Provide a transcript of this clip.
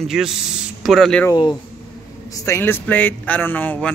Just put a little stainless plate. I don't know what.